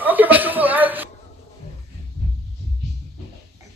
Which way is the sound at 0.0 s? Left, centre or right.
Centre.